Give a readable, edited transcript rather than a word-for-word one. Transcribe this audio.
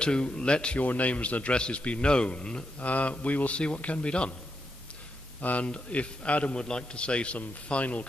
To let your names and addresses be known, we will see what can be done. And if Adam would like to say some final